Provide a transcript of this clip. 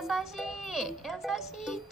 しい優しい。